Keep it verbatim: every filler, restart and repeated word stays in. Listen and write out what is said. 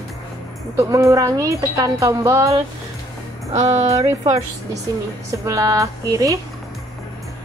Untuk mengurangi, tekan tombol uh, reverse di sini sebelah kiri.